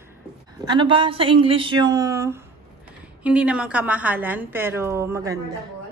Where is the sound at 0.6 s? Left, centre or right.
Centre.